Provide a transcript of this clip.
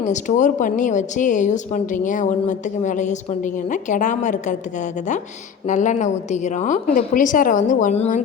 நீங்கள் ஸ்டோர் பண்ணி வச்சு யூஸ் பண்ணுறீங்க, 1 மந்த்துக்கு மேலே யூஸ் பண்ணுறீங்கன்னா கெடாமல் இருக்கிறதுக்காக தான் நல்லெண்ணெய் ஊற்றிக்கிறோம். இந்த புளிசாறை வந்து 1 மந்த்.